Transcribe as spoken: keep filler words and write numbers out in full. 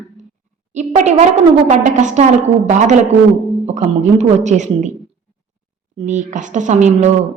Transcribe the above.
ఇప్పటి వరకు నువ్వు పడ్డ కష్టాలకు, బాధలకు ఒక ముగింపు వచ్చేసింది. నీ కష్ట సమయంలో.